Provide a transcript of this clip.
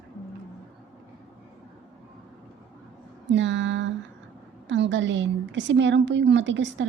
Na tanggalin. Kasi meron po yung matigas talaga.